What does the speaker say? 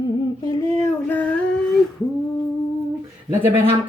ไปแล้วหลายคู่ เราจะไปทำ